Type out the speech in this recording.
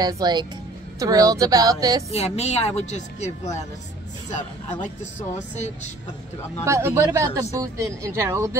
As like thrilled about this. Yeah, me, I would just give that a 7. I like the sausage, but I'm not. But what about the booth in general?